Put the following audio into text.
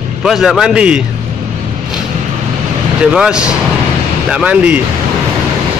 Bos nggak mandi. Cek bos, nggak mandi.